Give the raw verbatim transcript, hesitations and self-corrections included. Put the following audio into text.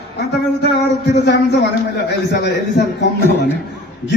अनि तपाईँ उता अरूतिर जानुहुन्छ भने मैले एलिसालाई, एलिसा कम न भने।